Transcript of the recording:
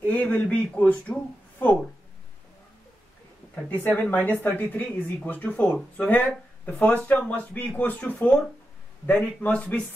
A will be equals to 4. 37 minus 33 is equals to 4. So here the first term must be equals to 4, then it must be